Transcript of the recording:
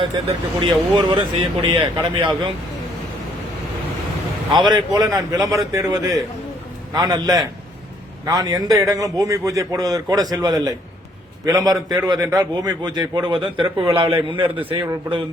சேர்ந்திருக்கக்கூடிய ஒவ்வொருவரும் செய்யக்கூடிய கடமையாகும். அவரை போல நான் விளம்பரம் தேடுவது நான் அல்ல. நான் எந்த இடங்களும் பூமி பூஜை போடுவதற்கு கூட செல்வதில்லை. விளம்பரம் தேடுவதென்றால் பூமி பூஜை போடுவதும் திறப்பு விழாவிலை முன்னிருந்து செய்யப்படுவதும்.